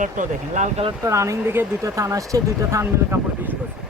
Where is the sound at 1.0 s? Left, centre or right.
Right.